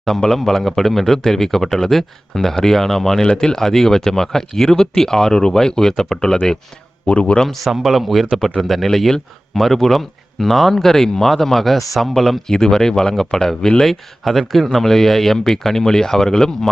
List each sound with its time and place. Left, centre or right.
0.0 s speech: centre
7.1 s a man's voice: left
7.7 s a man's voice: centre
13.8 s speech: centre